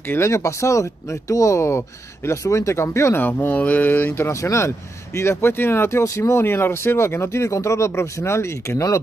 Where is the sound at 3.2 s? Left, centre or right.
Left.